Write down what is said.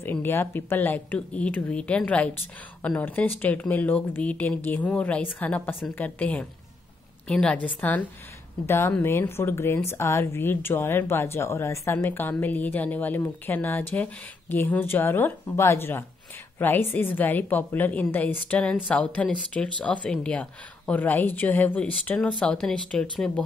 India people like to eat wheat and rice. और northern state में लोग wheat यानी गेहूं और राइस खाना पसंद करते हैं। In Rajasthan the main food grains are wheat, jowar and bajra. और राजस्थान में काम में लिए जाने वाले मुख्य अनाज है गेहूं, ज्वार और बाजरा। Rice is very popular in the eastern and southern states of India. और राइस जो है वो ईस्टर्न और साउथर्न स्टेट्स में बहुत।